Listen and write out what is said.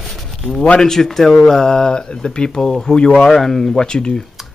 Why don't you tell the people who you are and what you do?